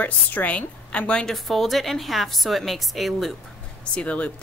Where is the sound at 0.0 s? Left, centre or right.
Left.